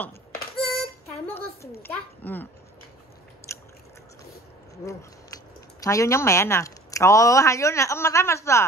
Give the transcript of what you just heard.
끝! 다 먹었습니다. 응. Hà vô nhóm mẹ nè. Trời ơi, Hà vô nè, 엄마 닮았어.